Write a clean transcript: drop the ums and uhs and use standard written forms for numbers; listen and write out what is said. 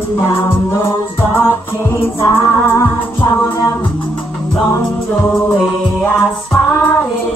Down those dark caves, I travel them. Along the way, I spotted.